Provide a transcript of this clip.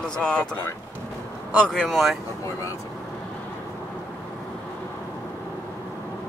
Het water. Ook mooi. Ook weer mooi. Ook mooi water.